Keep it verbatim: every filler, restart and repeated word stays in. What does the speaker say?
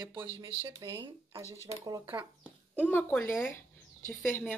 Depois de mexer bem, a gente vai colocar uma colher de fermento.